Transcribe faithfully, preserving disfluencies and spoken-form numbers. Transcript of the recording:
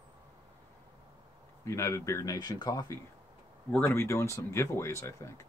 United Beard Nation Coffee. We're gonna be doing some giveaways, I think.